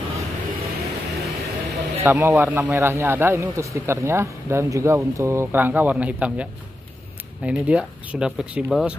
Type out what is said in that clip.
Sama warna merahnya ada, ini untuk stikernya dan juga untuk rangka warna hitam ya. Nah, ini dia sudah fleksibel.